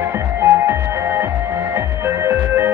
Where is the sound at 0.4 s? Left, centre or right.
Right.